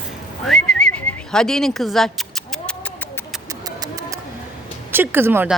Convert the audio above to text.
Hadi inin kızlar. Çık kızım oradan.